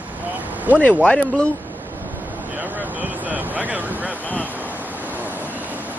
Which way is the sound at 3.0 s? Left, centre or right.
Right.